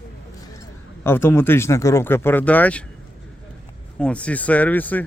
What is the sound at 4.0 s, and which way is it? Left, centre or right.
Speech, centre.